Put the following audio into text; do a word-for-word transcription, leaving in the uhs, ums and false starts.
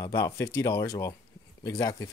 About fifty dollars, well, exactly.